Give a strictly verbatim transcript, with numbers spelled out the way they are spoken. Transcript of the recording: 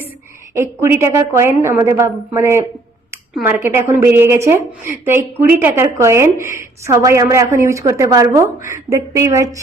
এই কুড়ি টাকার কয়েন আমাদের মানে মার্কেটে এখন বেরিয়ে গেছে। তো এই কুড়ি টাকার কয়েন সবাই আমরা এখন ইউজ করতে পারবো, দেখতেই পাচ্ছি।